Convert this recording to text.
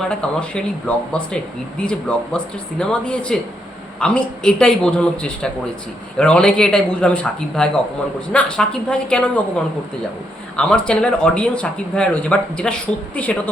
একটা commercially blockbuster hit দিয়েছে, blockbuster cinema দিয়েছে। আমি এটাই বোঝানোর চেষ্টা করেছি। এবার অনেকে এটাই বুঝবে আমি সাকিব ভাইকে অপমান করছি। না, সাকিব ভাইকে কেন আমি অপমান করতে যাব? আমার চ্যানেলের অডিয়েন্স সাকিব ভাইয়া রয়েছে, বাট যেটা সত্যি সেটা তো।